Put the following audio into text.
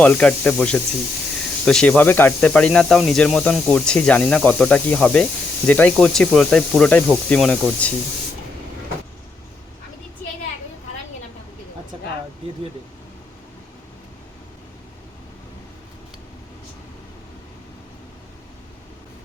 ফল কাটতে বসেছি। তো সেভাবে কাটতে পারি না, তাও নিজের মতন করছি, জানি না কতটা কি হবে। যেটাই করছি পুরোটাই পুরোটাই ভক্তি মনে করছি। আমি দিচ্ছি, এই দেখ, আমি থালা নিয়ে এলাম ঠাকুরকে দেবো। আচ্ছা, দিয়ে ধুয়ে দে।